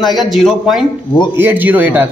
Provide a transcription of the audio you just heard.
आ गया 0.808।